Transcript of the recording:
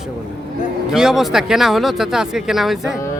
কি অবস্থা, কেনা হলো চাচা? আজকে কেনা হয়েছে?